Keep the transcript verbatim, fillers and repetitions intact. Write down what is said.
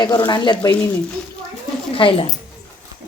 करून आणल्यात बहिणीने खायला.